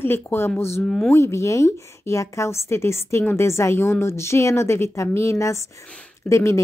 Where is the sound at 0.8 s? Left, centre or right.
Centre.